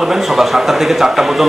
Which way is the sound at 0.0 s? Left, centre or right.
Centre.